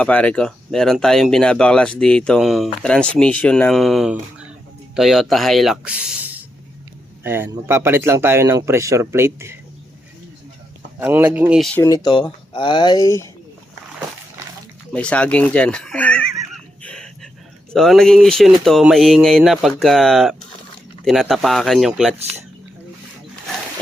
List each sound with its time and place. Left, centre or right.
0.0 s speech: centre
11.0 s speech: centre
11.9 s speech: centre
14.9 s speech: centre
16.5 s a sound: centre
17.7 s speech: centre